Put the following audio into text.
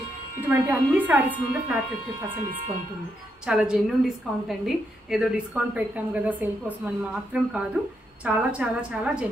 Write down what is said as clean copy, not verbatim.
ఇటువంటి అన్ని శారీస్ మీద ఫ్లాట్ 50% డిస్కౌంట్ ఉంది. చాలా జెన్యున్ డిస్కౌంట్ అండి. ఏదో డిస్కౌంట్ పెట్టాం కదా సేల్ కోసం అని మాత్రం కాదు, చాలా చాలా చాలా.